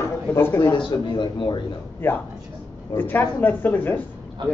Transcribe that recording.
Hopefully this would be like more, you know. Yeah. Does Chatroulette still exist?